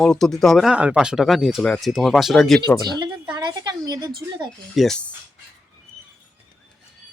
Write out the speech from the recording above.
উত্তর দিতে হবে না, আমি 500 টাকা নিয়ে চলে যাচ্ছি। তোমার 500 টাকা গিফট পাবে না। ছেলেদের দাঁড়ায় থাকে আর মেয়েদের ঝুলে থাকে। ইয়েস।